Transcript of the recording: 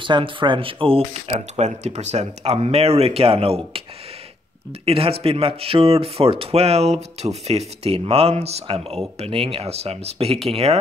French oak and 20% American oak. It has been matured for 12 to 15 months. I'm opening as I'm speaking here.